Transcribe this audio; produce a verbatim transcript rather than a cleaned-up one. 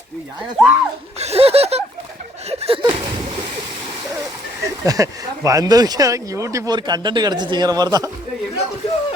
வந்ததுக்கு எனக்கு யூடியூப் ஒரு கண்டென்ட் கிடச்சிச்சிங்கிற மாதிரி தான்.